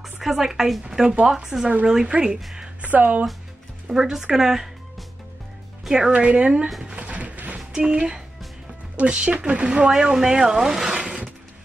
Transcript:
Because like the boxes are really pretty. So we're just gonna get right in. D was shipped with Royal Mail.